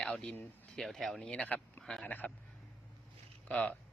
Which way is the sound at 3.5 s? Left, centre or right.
Centre.